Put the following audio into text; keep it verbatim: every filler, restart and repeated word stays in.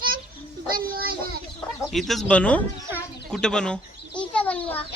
इथंच बनवू? कुठे बनवू? इथं बनवा.